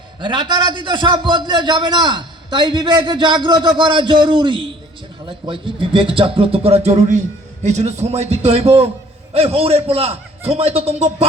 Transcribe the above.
রাতারাতি তো সব বদলে যাবে না, তাই বিবেক জাগ্রত করা জরুরি। দেখছেন হালায় কয় কি, বিবেক জাগ্রত করা জরুরি, এই জন্য সময় দিতে হইব। এই হৌরের পোলা, সময় তো তোমাকে।